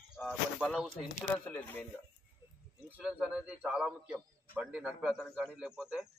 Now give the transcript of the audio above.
కొన్ని బండ్ల చూస్తే ఇన్సూరెన్స్ లేదు. మెయిన్గా ఇన్సూరెన్స్ అనేది చాలా ముఖ్యం, బండి నడిపే అతనికి కానీ లేకపోతే.